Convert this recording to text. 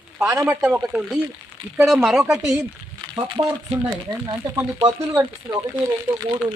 పానమట్టం ఒకటి ఉంది. ఇక్కడ మరొకటి పప్ మార్క్స్ ఉన్నాయి. అంటే కొన్ని బద్దులు కనిపిస్తున్నాయి. 1, 2, 3,